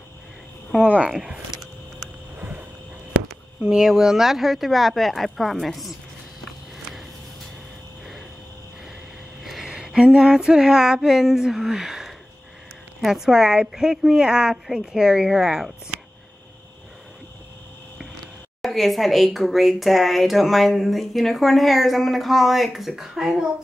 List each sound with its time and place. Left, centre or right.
0.8 s speech: right
3.7 s speech: centre
9.4 s a sound: centre
9.9 s a woman's voice: centre
18.6 s speech: centre